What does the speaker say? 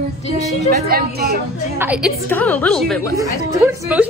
Didn't she just That's empty. It's got a little bit left. Don't expose.